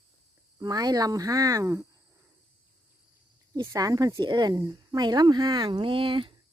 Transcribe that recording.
ไม้ลำห้าง อีสานเพิ่นสิเอิ้นไม้ลำห้างแน่